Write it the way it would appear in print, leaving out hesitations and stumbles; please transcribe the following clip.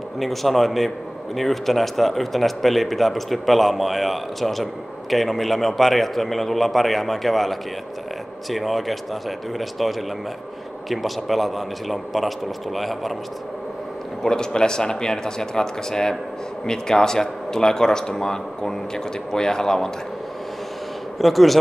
Niin kuin sanoit, niin yhtenäistä peliä pitää pystyä pelaamaan ja se on se keino, millä me on pärjätty ja millä me tullaan pärjäämään keväälläkin. Et siinä on oikeastaan se, että yhdessä toisillemme kimpassa pelataan, niin silloin paras tulos tulee ihan varmasti. Pudotuspeleissä aina pienet asiat ratkaisee. Mitkä asiat tulee korostumaan, kun kiekko tippuu jäähän lauantaina? No kyllä se